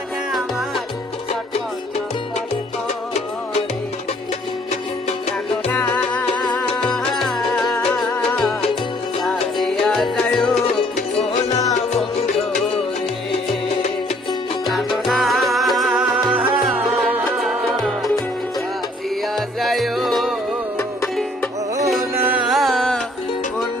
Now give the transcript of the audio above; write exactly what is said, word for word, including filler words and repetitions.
আমার ছটফট ছটফট করে। প্রাণনা ছাড়িয়া যায় ও না বন্ধু রে, প্রাণনা ছাড়িয়া যায় ও না।